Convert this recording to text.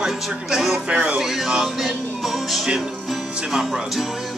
Will Ferrell in Semi-Pro.